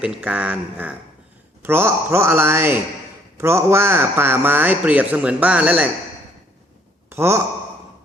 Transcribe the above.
เป็นการ เพราะอะไร เพราะว่าป่าไม้เปรียบเสมือนบ้านและแหล่ง เพราะ